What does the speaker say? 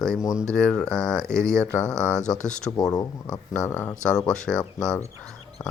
তো এই মন্দিরের এরিয়াটা যথেষ্ট বড় আপনার, আর চারপাশে আপনার।